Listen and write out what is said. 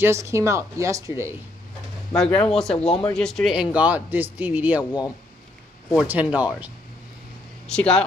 Just came out yesterday. My grandma was at Walmart yesterday and got this DVD at Walmart for $10. She got it.